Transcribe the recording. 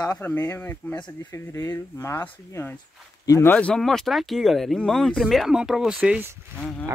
Safra mesmo começa de fevereiro, março e diante. E nós vamos mostrar aqui, galera, em mão, em primeira mão para vocês.